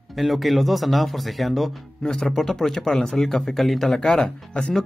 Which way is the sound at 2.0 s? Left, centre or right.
Centre.